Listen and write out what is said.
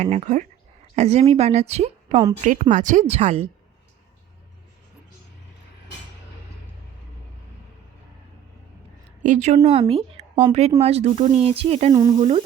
রান্নাঘর। আজ আমি বানাচ্ছি পমফ্রেট মাছের ঝাল। এর জন্য আমি পমফ্রেট মাছ দুটো নিয়েছি। এটা নুন হলুদ।